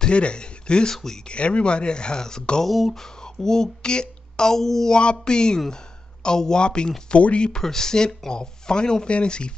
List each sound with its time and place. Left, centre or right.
0.0 s speech: left
0.9 s speech: centre
1.2 s speech: left
2.6 s speech: centre
2.9 s speech: centre
5.1 s speech: centre
7.6 s speech: centre